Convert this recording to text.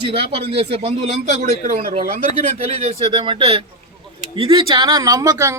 వ్యాపారం చేసే బంధువులంతా కూడా ఇక్కడ ఉన్నారు. వాళ్ళందరికీ నేను తెలియజేసేది ఏమంటే, ఇది చాలా నమ్మకంగా.